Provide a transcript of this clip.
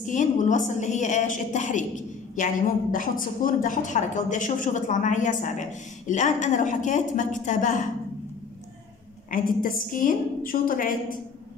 والوصل اللي هي إيش؟ التحريك. يعني مو بدي أحط سكون، بدي أحط حركة، وبدي أشوف شو بيطلع معي يا سابع. الآن أنا لو حكيت مكتبة عند التسكين شو طلعت؟